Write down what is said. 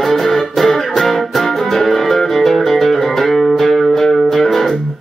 (no speech)